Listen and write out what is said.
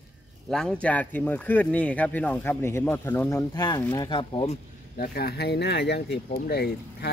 หลังจากที่เมื่อคืนนี้ครับพี่น้องครับ นี่เห็นบ่ถนนหนทางนะครับผม แล้วก็ไฮ่นาอย่างที่ผมได้ถ่าย